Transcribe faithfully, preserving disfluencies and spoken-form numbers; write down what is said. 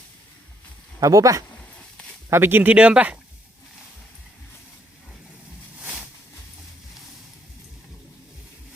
ไปโบปะ พาไปกินที่เดิมปะ